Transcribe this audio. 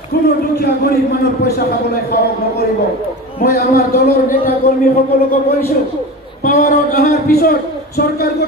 কোনো দুখীয়া গৰীব মানুহৰ পইচা খাবলৈ সাহস নকৰিব। মই আমাৰ দলৰ নেতা কৰ্মীসকলকো কৈছো, পাৱাৰত অহাৰ পিছত চৰকাৰ।